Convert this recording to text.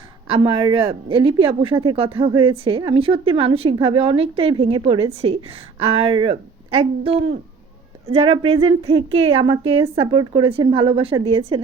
আমার লিপি আপুর সাথে কথা হয়েছে। আমি সত্যি মানসিকভাবে অনেকটাই ভেঙে পড়েছি। আর একদম যারা প্রেজেন্ট থেকে আমাকে সাপোর্ট করেছেন, ভালোবাসা দিয়েছেন।